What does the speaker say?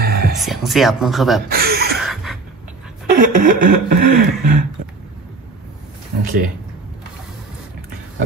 เสียงเสียบมันคือแบบ โอเค